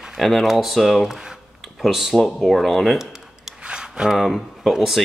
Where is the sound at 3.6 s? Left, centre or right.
Centre.